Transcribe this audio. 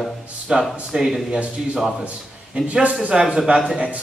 stayed in the SG's office. And just as I was about to